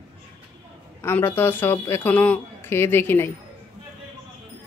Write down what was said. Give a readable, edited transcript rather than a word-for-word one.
আমরা তো সব এখনও খেয়ে দেখি নাই।